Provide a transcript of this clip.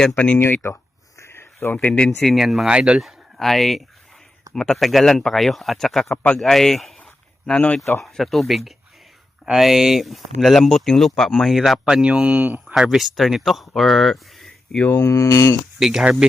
Pa ninyo ito. So ang tendency niyan, mga idol, ay matatagalan pa kayo, at saka kapag ay nano ito sa tubig ay lalambot yung lupa, mahirapan yung harvester nito or yung big harvest.